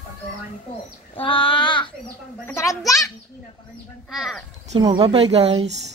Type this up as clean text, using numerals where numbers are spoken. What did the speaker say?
Ah. Masarap na! Ah. So, bye-bye guys.